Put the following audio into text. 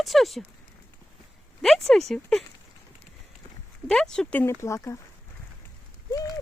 Сусю? Де Сусю? Де, щоб ти не плакав?